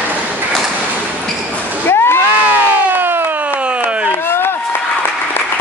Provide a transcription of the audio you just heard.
Nice!